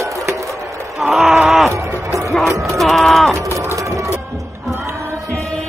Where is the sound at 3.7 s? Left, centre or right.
Right.